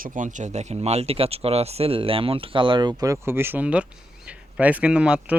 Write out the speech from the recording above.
50। দেখেন মাল্টি কাজ করা আছে লেমন কালারের উপরে, খুবই সুন্দর। প্রাইস কিন্তু মাত্র